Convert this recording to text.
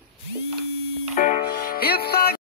If I